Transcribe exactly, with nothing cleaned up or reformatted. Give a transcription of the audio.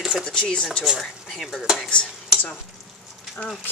To put the cheese into our hamburger mix. So, okay.